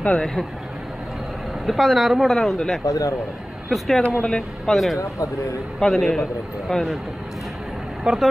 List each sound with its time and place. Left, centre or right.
0.1 s a man's voice: centre
1.7 s speech: centre
2.8 s speech: left
3.7 s a man's voice: centre
8.0 s speech: centre